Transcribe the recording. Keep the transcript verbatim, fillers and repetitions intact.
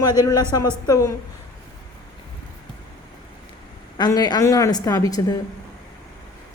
അതിലുള്ള സമസ്തവും അങ്ങ് അങ്ങാണ് സ്ഥാപിച്ചത്.